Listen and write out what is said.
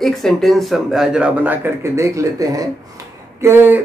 एक सेंटेंस हम जरा बना करके देख लेते हैं कि।